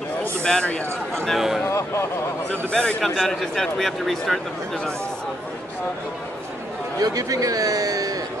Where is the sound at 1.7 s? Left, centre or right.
Left.